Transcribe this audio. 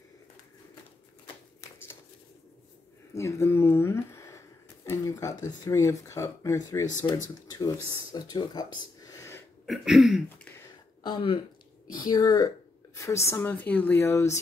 You have the Moon, and you've got the Three of Cup, or Three of Swords with the Two of Cups. Here, for some of you Leos,